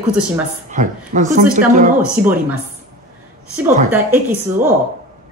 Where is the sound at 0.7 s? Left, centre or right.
Right.